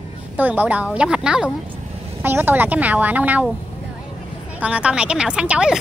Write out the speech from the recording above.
Tôi một bộ đồ giống hệt nó luôn á. Coi như của tôi là cái màu nâu nâu, còn con này cái màu sáng chói luôn.